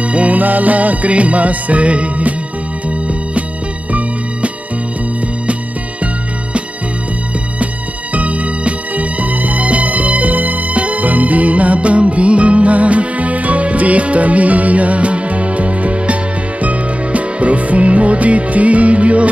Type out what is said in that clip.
Una lacrima sei. Bambina, bambina, vita mia, profumo di tiglio.